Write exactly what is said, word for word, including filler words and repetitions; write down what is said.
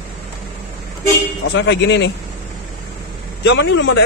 Kosongnya kayak gini nih. Zaman ini belum ada.